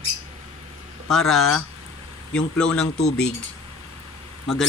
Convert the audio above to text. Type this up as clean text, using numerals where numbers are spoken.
Para yung flow ng tubig magalaw.